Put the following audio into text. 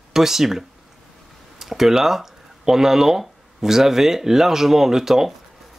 possible. Que là, en un an, vous avez largement le temps.